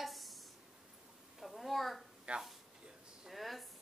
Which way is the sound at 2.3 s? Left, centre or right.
Right.